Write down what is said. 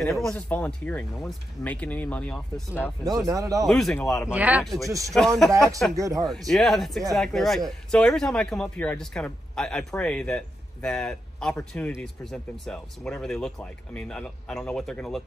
And everyone's just volunteering. No one's making any money off this stuff. No, not at all. Losing a lot of money, actually. It's just strong backs and good hearts. Yeah, that's exactly right. It. So every time I come up here, I just kind of, I pray that opportunities present themselves, whatever they look like. I mean, I don't know what they're going to look